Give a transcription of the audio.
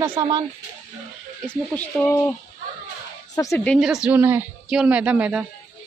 सामान इसमें कुछ तो सबसे डेंजरस जोन है, केवल मैदा मैदा।